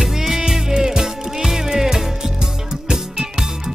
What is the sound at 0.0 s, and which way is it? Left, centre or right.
Music, centre.